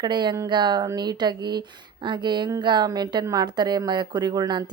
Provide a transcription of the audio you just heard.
ಕಡೆ ಹೆಂಗೆ ನೀಟಾಗಿ ಹಾಗೆ ಹೆಂಗೆ ಮೇಂಟೈನ್ ಮಾಡ್ತಾರೆ ಕುರಿಗಳ್ನ ಅಂತ.